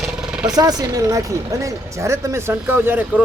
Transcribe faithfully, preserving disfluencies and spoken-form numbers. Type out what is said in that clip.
પચાસ એમએલ નાખી અને જ્યારે તમે છંટકાવ જ્યારે કરો.